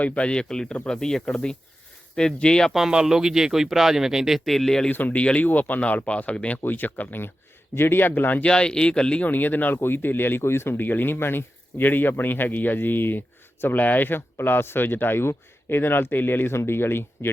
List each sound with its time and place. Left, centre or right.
0.0 s speech: left
0.3 s speech: centre
2.7 s speech: centre
4.4 s speech: centre
4.9 s speech: left
5.2 s speech: left
5.5 s speech: left
6.6 s speech: left
7.8 s speech: left
8.4 s speech: centre
9.2 s speech: left
9.7 s speech: left
10.8 s speech: left